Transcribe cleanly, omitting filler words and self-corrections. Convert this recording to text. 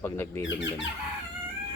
Pag naglilimlim.